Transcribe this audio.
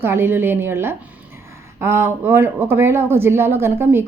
ఖాళీలు లేని యెడల ఒకవేళ ఒక జిల్లాలో కనుక మీకు.